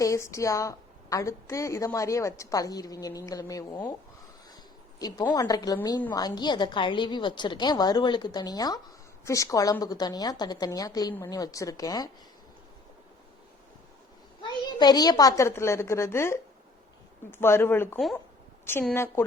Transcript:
டேஸ்டியாக அடுத்து இதை மாதிரியே வச்சு பழகிடுவீங்க நீங்களுமேவும். இப்போ 1.5 கிலோ மீன் வாங்கி அதை கழுவி வச்சுருக்கேன். வறுவலுக்கு தனியாக, ஃபிஷ் குழம்புக்கு தனியாக, தனித்தனியாக க்ளீன் பண்ணி வச்சுருக்கேன். பெரிய பாத்திரத்தில் இருக்கிறது வறுவலுக்கும், சின்ன.